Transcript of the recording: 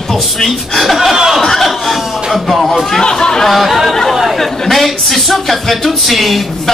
Poursuivre. Bon, OK. Mais c'est sûr qu'après toutes ces